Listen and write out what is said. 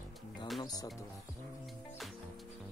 В данном саду.